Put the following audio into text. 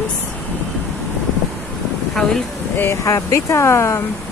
حاولت حبيت.